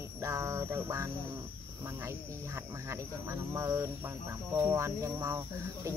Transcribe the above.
ដើរទៅបានមួយថ្ងៃពីរហាត់មួយហាត់អីចឹងបាន10000បាន5000អញ្ចឹងមកទិញ។